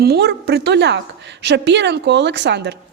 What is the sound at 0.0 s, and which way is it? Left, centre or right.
A woman's voice, right.